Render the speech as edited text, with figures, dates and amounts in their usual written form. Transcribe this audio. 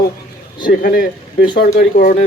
সেখানে বেসরকারিকরণের।